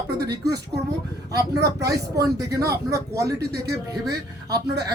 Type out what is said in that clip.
আপনাদের রিকোয়েস্ট করব, আপনারা প্রাইস পয়েন্ট দেখে না, আপনারা কোয়ালিটি দেখে ভেবে আপনারা।